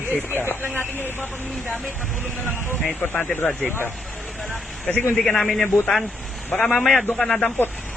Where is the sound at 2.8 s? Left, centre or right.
Left.